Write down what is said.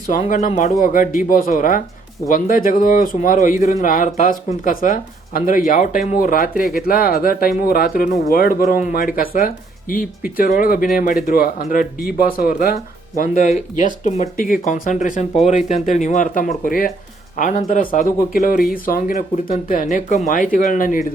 ಸಾಂಗನ್ನು ಮಾಡುವಾಗ D boss ಅವರ ಒಂದೇ ಜಗದೊಳಗೆ ಸುಮಾರು 5ರಿಂದ 6 ತಾಸು ಕುಂತ ಕಸ, ಅಂದ್ರೆ ಯಾವ ಟೈಮು ರಾತ್ರಿ ಆಗೈತ್ಲ, ಅದೇ ಟೈಮು ರಾತ್ರಿನೂ ವರ್ಡ್ ಬರೋಂಗೆ ಮಾಡಿ ಕಸ ಈ ಪಿಕ್ಚರ್ ಒಳಗೆ ಅಭಿನಯ ಮಾಡಿದ್ರು. ಅಂದ್ರೆ ಡಿ ಬಾಸ್ ಅವ್ರದ ಒಂದು ಎಷ್ಟು ಮಟ್ಟಿಗೆ ಕಾನ್ಸಂಟ್ರೇಷನ್ ಪವರ್ ಐತೆ ಅಂತೇಳಿ ನೀವು ಅರ್ಥ ಮಾಡ್ಕೊರಿ. ಆ ನಂತರ ಸಾಧು ಕೋಕಿಲ ಅವರು ಈ ಸಾಂಗಿನ ಕುರಿತಂತೆ ಅನೇಕ ಮಾಹಿತಿಗಳನ್ನ ನೀಡಿದ್ರು.